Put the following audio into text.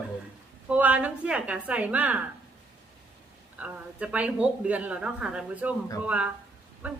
ผม เพราะว่าน้ำเชี่ยก็ใส่มาจะไป6 เดือนแล้วเนาะค่ะท่านผู้ชม ครับ เพราะว่ามัน